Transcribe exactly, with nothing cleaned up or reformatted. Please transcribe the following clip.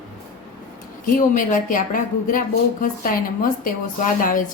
ઘી ઉમેરવાથી આપણા ઘૂઘરા બહુ ખસ્તા અને મસ્ત એવો સ્વાદ આવે છે.